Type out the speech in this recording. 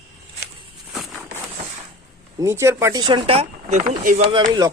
নিচের পার্টিশনটা দেখুন, এইভাবে আমি লক।